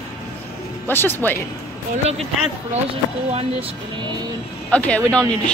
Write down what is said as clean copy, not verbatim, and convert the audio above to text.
Let's just wait. Oh, look at that Frozen 2 on the screen. Okay, we don't need to.